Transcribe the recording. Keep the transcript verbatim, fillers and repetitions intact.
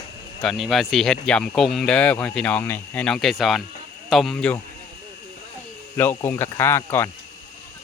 ตอนนี้ว่าซีเฮ็ดยำกุ้งเด้อพ่อแม่พี่น้องนี่ให้น้องเกสรต้มอยู่ โละกุ้งคักๆก่อน